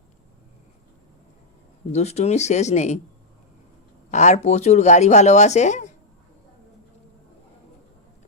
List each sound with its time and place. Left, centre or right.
1.9 s speech: left
4.1 s speech: left